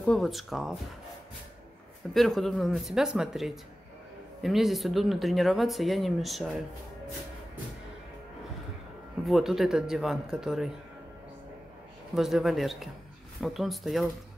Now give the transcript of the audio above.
Такой вот шкаф. Во-первых, удобно на себя смотреть. И мне здесь удобно тренироваться, я не мешаю. Вот тут этот диван, который возле Валерки. Вот он стоял.